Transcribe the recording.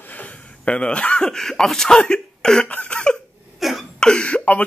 And I'm trying. I'm gonna.